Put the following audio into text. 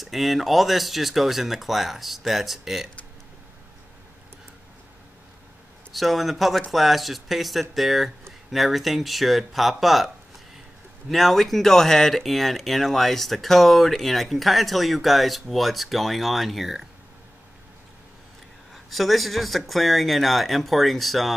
And all this just goes in the class. That's it. So in the public class, just paste it there and everything should pop up. Now we can go ahead and analyze the code, and I can kind of tell you guys what's going on here. So this is just declaring and importing some